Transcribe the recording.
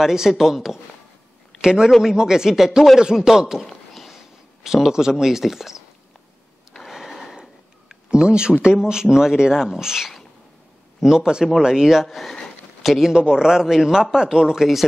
Parece tonto, que no es lo mismo que decirte tú eres un tonto. Son dos cosas muy distintas. No insultemos, no agredamos. No pasemos la vida queriendo borrar del mapa a todos los que dicen.